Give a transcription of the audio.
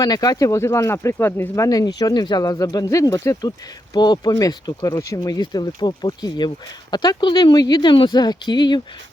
Мене Катя возила, наприклад, з мене нічого не взяла за бензин, бо це тут по місту, коротше, ми їздили по Києву. А так, коли ми їдемо за Київ,